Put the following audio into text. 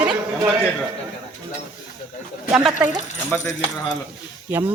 85? 85 litre ಹಾಲು.